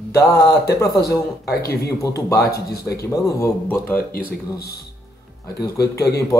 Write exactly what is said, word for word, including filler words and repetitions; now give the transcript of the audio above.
Dá até pra fazer um arquivinho ponto bat disso daqui, mas eu não vou botar isso aqui nos, aqui nos coisas, porque alguém pode.